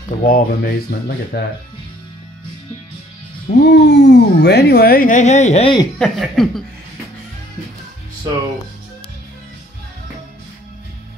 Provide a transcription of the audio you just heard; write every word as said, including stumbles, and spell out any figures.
The wall of amazement. Look at that. Ooh, anyway, hey, hey, hey. So.